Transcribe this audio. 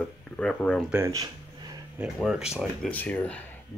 Wraparound bench. It works like this here.